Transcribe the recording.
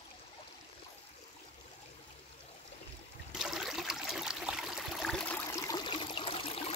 (no speech)